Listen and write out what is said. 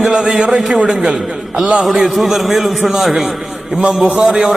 அதை இறக்கி விடுங்கள். அல்லாஹ்வுடைய தூதர் மேலும் சொன்னார்கள், இமாம் புகாரி.